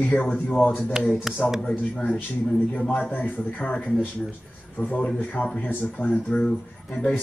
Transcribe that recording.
Here with you all today to celebrate this grand achievement and to give my thanks for the current commissioners for voting this comprehensive plan through and basically.